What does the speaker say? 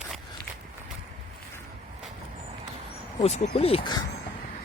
Вузькоколійка.